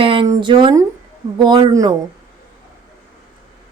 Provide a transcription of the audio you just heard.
ব্যঞ্জন বর্ণ।